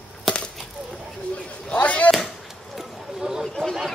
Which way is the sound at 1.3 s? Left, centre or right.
Left.